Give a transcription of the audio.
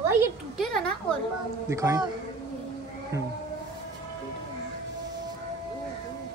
ये टूटेगा ना। और दिखाएं।